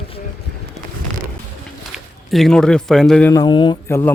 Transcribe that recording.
ಈಗ ನೋಡ್ರಿ, ಫೈನಲಿ ನಾವು ಎಲ್ಲ.